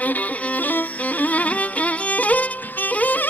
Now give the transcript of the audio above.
(no speech)